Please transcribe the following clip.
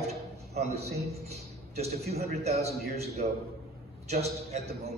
On the scene just a few hundred thousand years ago, just at the moment.